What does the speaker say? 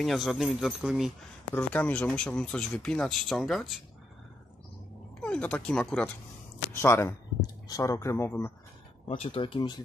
Z żadnymi dodatkowymi rurkami, że musiałbym coś wypinać, ściągać. No i na takim akurat szarym, szaro-kremowym. Macie to jakimiś